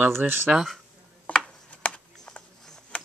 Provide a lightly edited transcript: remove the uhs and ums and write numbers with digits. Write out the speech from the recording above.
Love this stuff.